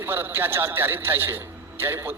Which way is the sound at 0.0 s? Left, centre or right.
Right.